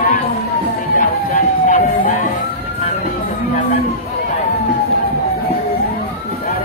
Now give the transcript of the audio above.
Tidak hujan sampai nanti kegiatan ini selesai.